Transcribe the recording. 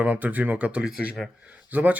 Wam ten film o katolicyzmie. Zobaczcie.